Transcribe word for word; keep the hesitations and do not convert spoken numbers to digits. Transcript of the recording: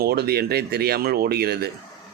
ஓடுது என்றே தெரியாமல் ஓடுகிறது.